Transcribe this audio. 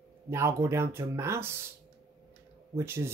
Now go down to mass, which is